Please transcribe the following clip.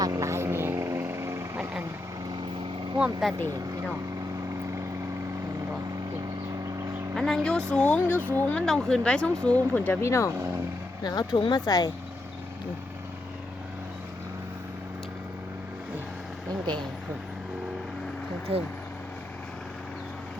กหลายนี่ มันอัน ห่วมตาแดงพี่น้อง เห็นบ่ มันนั่งอยู่สูงอยู่สูงมันต้องขึ้นไปสูงสูงผุนจ้ะพี่น้อง น่ะเอาถุงมาใส่ นี่ แดงๆพุ่น เทิงๆ